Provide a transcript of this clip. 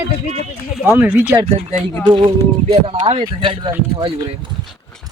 અમે વિચારતા જ હતા, કીધું બે ત્રણ આવે તો હેડવાની બાજુ રે.